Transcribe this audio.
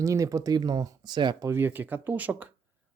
Мені не потрібно це повірки катушок.